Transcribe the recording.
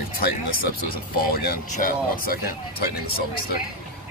Tighten this up so it doesn't fall again. Chat, 1 second. Tightening the selfie stick.